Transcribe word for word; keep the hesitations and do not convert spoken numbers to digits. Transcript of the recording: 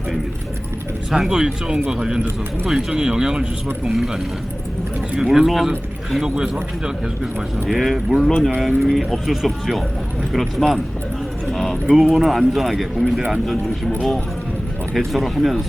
드립니다. 선거 일정과 관련돼서 선거 일정에 영향을 줄 수밖에 없는 거 아닌가요? 지금 물론- 계속해서 종로구에서 확진자가 계속해서 발생하고 예, 물론 영향이 없을 수 없지요. 그렇지만 어, 그 부분은 안전하게 국민들의 안전 중심으로 어, 대처를 하면서.